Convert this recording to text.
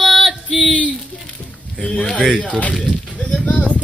Ti. E, moj Veljko opet.